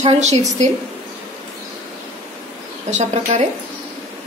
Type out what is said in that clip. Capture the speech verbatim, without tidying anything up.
छान शिजतील अशा प्रकारे.